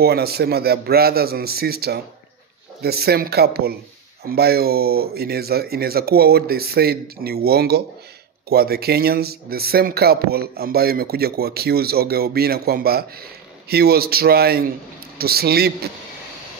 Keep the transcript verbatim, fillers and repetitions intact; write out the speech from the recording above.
Wanasema their brothers and sister, the same couple, ambayo inaweza inaweza kuwa what they said ni uongo kwa the Kenyans. The same couple ambayo imekuja ku accuse Oga Obinna kwamba he was trying to sleep.